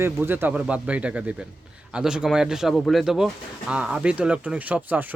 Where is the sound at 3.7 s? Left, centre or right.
Centre.